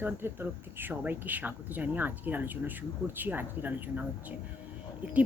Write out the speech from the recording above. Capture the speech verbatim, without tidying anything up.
তন্ত্রের তরফ থেকে সবাইকে স্বাগত জানিয়ে আজকের আলোচনা শুরু করছি। আজকের আলোচনা হচ্ছে একটি।